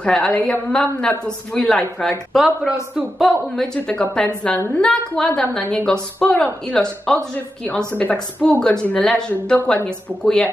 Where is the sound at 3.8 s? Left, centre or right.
Centre.